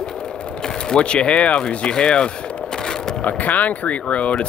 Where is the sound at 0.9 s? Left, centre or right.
Left.